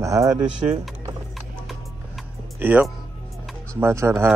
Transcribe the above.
Hide this shit? Yep. Somebody tried to hide.